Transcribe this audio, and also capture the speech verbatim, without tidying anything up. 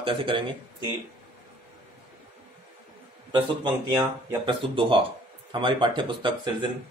कैसे करेंगे कि प्रस्तुत पंक्तियां या प्रस्तुत दोहा हमारी पाठ्य पुस्तक सृजन।